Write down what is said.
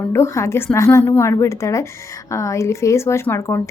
ಹಾಗೆ ಸ್ನಾನನೂ ಮಾಡಿಬಿಡ್ತಾಳೆ. ಇಲ್ಲಿ face wash ಮಾಡ್ಕೊತೀನಿ.